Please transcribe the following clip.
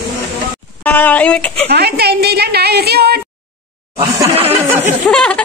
Ah, imik. Kahit na hindi lang dahil yun.